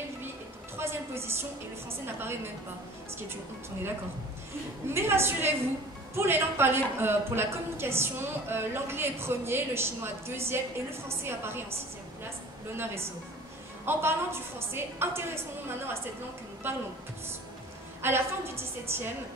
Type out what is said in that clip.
Lui, est en troisième position et le français n'apparaît même pas, ce qui est une honte, on est d'accord. Mais rassurez-vous, pour les langues parlées, pour la communication, l'anglais est premier, le chinois deuxième et le français apparaît en sixième place, l'honneur est sauf. En parlant du français, intéressons-nous maintenant à cette langue que nous parlons tous. À la fin du XVIIe,